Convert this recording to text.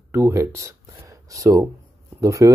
Two heads. So the